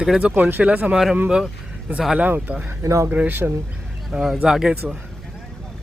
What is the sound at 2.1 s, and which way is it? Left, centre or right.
Speech, right.